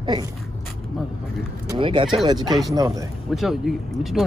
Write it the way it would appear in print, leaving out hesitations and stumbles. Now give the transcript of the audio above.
Hey. Motherfucker. They got your education, don't they? What you doing?